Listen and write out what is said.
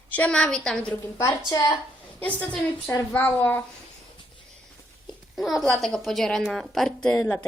Siema, witam w drugim parcie. Niestety mi przerwało. No, dlatego podzielę na party, dlatego.